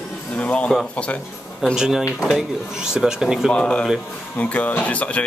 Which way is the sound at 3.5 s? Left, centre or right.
Centre.